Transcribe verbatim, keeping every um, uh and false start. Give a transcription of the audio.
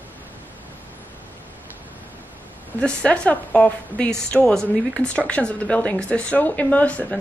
The setup of these stores and the reconstructions of the buildings, they're so immersive and